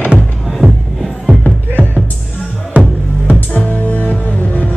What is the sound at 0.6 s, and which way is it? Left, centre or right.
Music, right.